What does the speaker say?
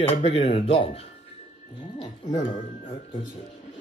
Yeah, they're bigger than a dog. Yeah. No, that's it.